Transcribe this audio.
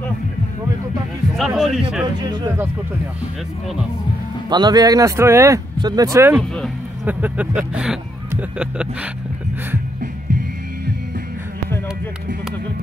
Zapoli się. Minutę zaskoczenia. Jest po nas. Panowie, jak nastroje przed meczem? Dobrze. Dzisiaj na obiekcie.